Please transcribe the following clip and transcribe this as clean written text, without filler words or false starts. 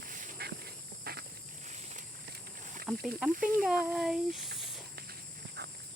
Amping-amping, guys.